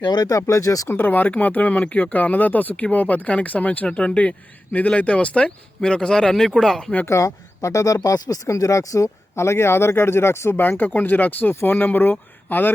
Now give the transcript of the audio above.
ఎవరైతే అప్లై చేసుకుంటారో వారికి మాత్రమే మనకి యొక్క అన్నదాత సుఖీభవ పథకానికి సంబంధించినటువంటి నిధులు అయితే వస్తాయి. మీరు ఒకసారి అన్నీ కూడా మీ యొక్క పట్టాదారు పాస్ పుస్తకం జిరాక్సు, అలాగే Aadhaar card xerox, bank account xerox, phone number, Aadhaar.